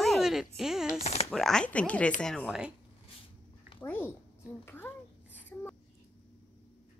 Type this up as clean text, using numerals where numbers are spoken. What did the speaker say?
You what it is. What I think it is anyway. Wait, you brought some.